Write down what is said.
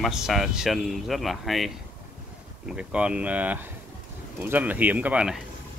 Massage chân rất là hay. Một cái con cũng rất là hiếm các bạn này.